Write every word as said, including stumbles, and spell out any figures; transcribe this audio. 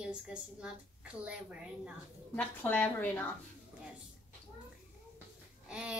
Because he's not clever enough. Not clever enough. Yes.